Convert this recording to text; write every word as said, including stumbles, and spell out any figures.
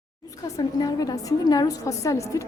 Yüz kaslarını inerve eden sinir nervus facialis'tir.